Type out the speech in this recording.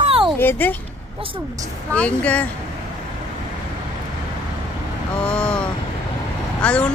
எது? எங்க? ஓ, அது.